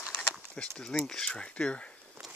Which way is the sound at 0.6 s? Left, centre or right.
Centre.